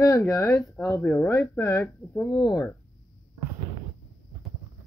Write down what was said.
On, guys, I'll be right back for more.